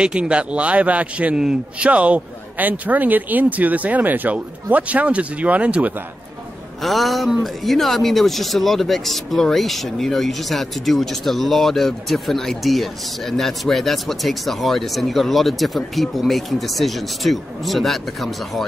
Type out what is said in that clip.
Taking that live action show and turning it into this animated show. What challenges did you run into with that? You know, I mean, there was just a lot of exploration. You know, you just have to do just a lot of different ideas, and that's what takes the hardest. And you got a lot of different people making decisions too, so that becomes the hardest.